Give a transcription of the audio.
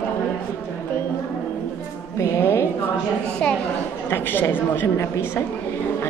5, 6. Tak 6 môžem napísať. A